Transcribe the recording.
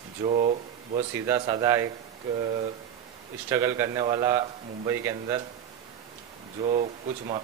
जो बहुत सीधा साधा एक स्ट्रगल करने वाला मुंबई के अंदर, जो कुछ।